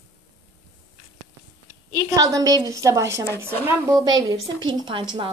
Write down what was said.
İlk aldığım Baby Lips'le başlamak istiyorum. Ben bu Baby Lips'in Pink Punch'ını aldım.